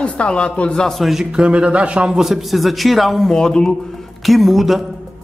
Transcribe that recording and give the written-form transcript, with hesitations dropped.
Instalar atualizações de câmera da Xiaomi, você precisa tirar um módulo que muda